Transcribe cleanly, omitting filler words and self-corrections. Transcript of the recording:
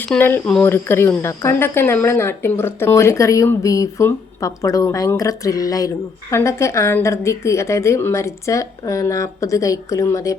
Traditional മോരുകറി ഉണ്ടാക്കാം. പണ്ടൊക്കെ നമ്മളെ നാട്ടിൻപുറത്ത് മോരുകറിയും ബീഫും പപ്പടവും ഭയങ്കര ത്രില്ലായിരുന്നു. പണ്ടൊക്കെ ആണ്ടർദിക്ക്, അതായത് മരിച്ച 40 കൈക്കലും അതേ.